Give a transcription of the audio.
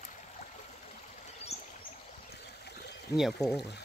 ညၣ်ဖိ.